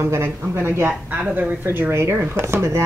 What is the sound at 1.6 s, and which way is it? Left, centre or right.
Speech, right.